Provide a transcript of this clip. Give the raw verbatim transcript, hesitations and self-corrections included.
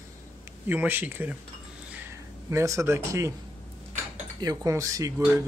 E uma xícara. Nessa daqui eu consigo